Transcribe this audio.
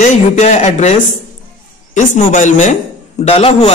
ये UPI address इस mobile में डाला हुआ।